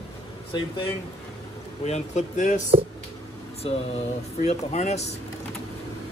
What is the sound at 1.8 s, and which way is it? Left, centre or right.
Speech, left.